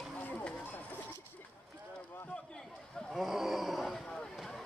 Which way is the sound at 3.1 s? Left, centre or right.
Centre.